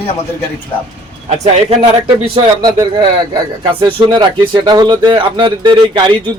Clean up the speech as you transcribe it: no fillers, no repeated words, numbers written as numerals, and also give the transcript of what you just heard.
আমাদের গাড়ি ফিল। আচ্ছা, এখানে আরেকটা বিষয় আপনাদের কাছে শুনে রাখি, সেটা হলো যে আপনাদের এই গাড়ি যদি